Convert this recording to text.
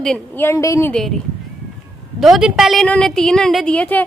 दिन ये अंडे ही नहीं दे रही। 2 दिन पहले इन्होंने 3 अंडे दिए थे।